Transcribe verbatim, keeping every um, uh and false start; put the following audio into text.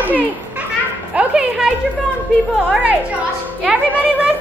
Okay. Okay, hide your phones, people. All right. Josh. Everybody listen.